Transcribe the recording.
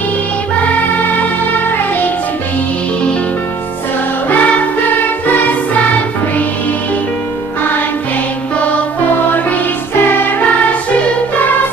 Where I need to be, so effortless and free. I'm thankful for each parachute.